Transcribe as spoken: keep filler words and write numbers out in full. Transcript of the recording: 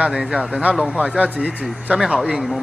等一下，等它融化一下，挤一挤，下面好硬，你摸。